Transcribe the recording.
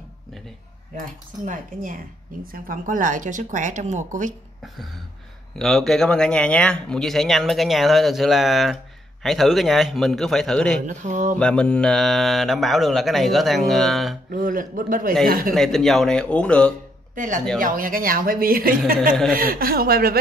Để đi. Rồi, xin mời cả nhà những sản phẩm có lợi cho sức khỏe trong mùa Covid. Rồi ok, cảm ơn cả nhà nha. Một chia sẻ nhanh với cả nhà thôi, thực sự là hãy thử cả nhà, mình cứ phải thử đi. Nó thơm. Và mình đảm bảo được là cái này có thằng đưa lên bút bết này tinh dầu này uống được. Đây là tinh dầu nha cả nhà, không phải bia. Không phải.